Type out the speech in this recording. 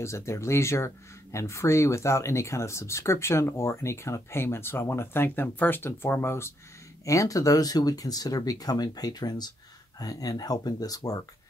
At their leisure and free without any kind of subscription or any kind of payment. So I want to thank them first and foremost, and to those who would consider becoming patrons and helping this work.